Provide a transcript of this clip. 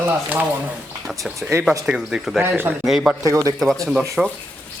লাভবান হবে। আচ্ছা আচ্ছা, এই পাশ থেকে যদি একটু দেখাই, এই পাশ থেকেও দেখতে পাচ্ছেন দর্শক।